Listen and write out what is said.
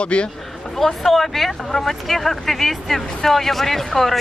В особі громадських активістів всього Яворівського.